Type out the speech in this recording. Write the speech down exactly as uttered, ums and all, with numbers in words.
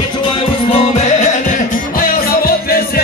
Čuvaj uspomene, a ja sam opet.